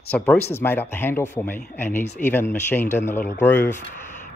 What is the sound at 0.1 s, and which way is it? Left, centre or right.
Speech, centre.